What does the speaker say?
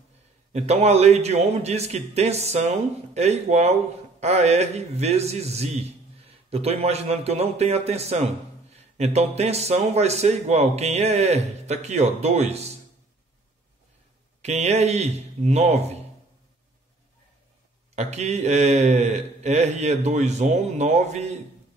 Então a lei de Ohm diz que tensão é igual a R vezes I. Eu estou imaginando que eu não tenho a tensão. Então tensão vai ser igual, quem é R? Está aqui, ó, 2. Quem é I? 9. Aqui é R é 2 ohm, 9.